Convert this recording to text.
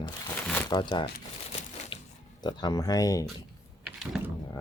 นะครับมันก็จะ ทำให้